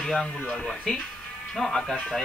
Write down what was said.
Triángulo, algo así, ¿no? Acá está.